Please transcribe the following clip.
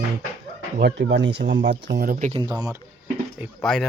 ঘরটি বানিয়েছিলাম বাথরুমের উপরে, কিন্তু আমার এই পায়রা।